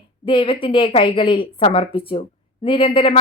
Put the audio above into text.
ദൈവത്തിന്റെ കൈകളിൽ സമർപ്പിച്ചു. നിരന്തരമായ.